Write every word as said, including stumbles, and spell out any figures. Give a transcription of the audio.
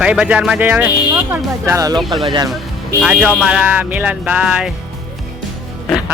કઈ બજારમાં જઈ હવે? લોકલ બજાર. ચાલો, લોકલ બજારમાં. આજે અમારા મિલનભાઈ.